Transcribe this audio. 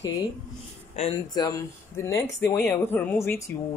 Okay, and the next day when you're going to remove it, you will